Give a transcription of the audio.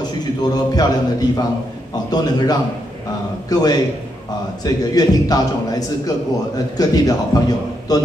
许许多多漂亮的地方啊，都能够让各位这个乐听大众来自各国各地的好朋友都。